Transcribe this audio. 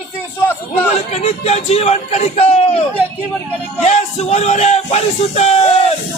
விசுவாசித்தால் உங்களுக்கு நித்திய ஜீவன் கிடைக்கும். நித்திய ஜீவன் கிடைக்கும். இயேசு ஒருவரே பரிசுத்தர்.